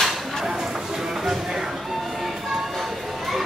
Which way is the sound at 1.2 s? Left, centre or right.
Centre.